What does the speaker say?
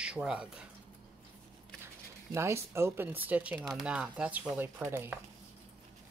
Shrug. Nice open stitching on that. That's really pretty.